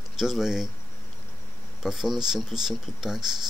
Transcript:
Just by performing simple, simple tasks.